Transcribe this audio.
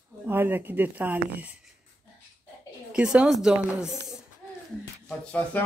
Olha que detalhes. Que são os donos. Satisfação.